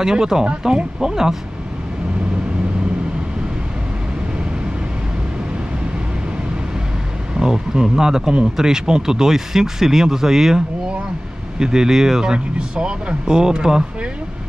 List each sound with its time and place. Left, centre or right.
0.0 s speech: centre
7.3 s speech: centre
11.6 s speech: centre
12.5 s speech: right
13.3 s speech: centre